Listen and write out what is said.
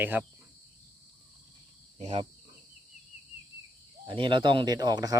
ครับ นี่ครับ อันนี้เราต้องเด็ดออกนะครับ